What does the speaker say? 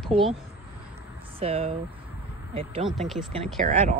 Pool. So I don't think he's going to care at all.